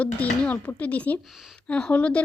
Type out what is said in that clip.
দিইনি, অল্প একটু দিছি। হলুদের।